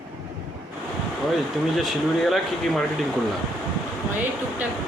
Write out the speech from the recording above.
ওই তুমি যে শিলিগুড়ি গেলা, কী কী মার্কেটিং করলা? ওই টুকটাক।